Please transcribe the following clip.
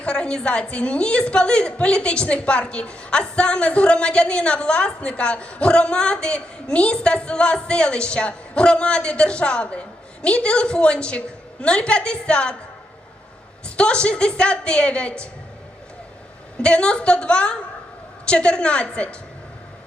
Організацій, ні з політичних партій, а саме з громадянина-власника громади міста, села, селища, громади держави. Мій телефончик 050 169 92 14.